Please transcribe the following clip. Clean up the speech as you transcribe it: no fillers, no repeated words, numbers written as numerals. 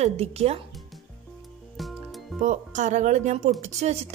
ശ്രദ്ധിക്കുക. അപ്പോൾ കറകൾ ഞാൻ പൊട്ടിച്ച് വെച്ചിട്ട്.